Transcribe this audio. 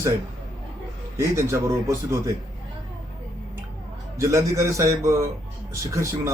साहेब हेही त्यांच्याबरोबर उपस्थित होते. जिल्हाधिकारी साहेब शिखर शिंगणापूर.